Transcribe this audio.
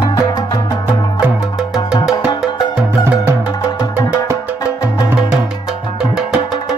(no speech)